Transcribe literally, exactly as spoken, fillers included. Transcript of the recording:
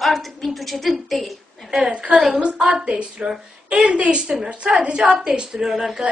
Artık Bintu Çetin değil. Evet. Evet, kanalımız ad değiştiriyor. El değiştirmiyor. Sadece ad değiştiriyor arkadaşlar.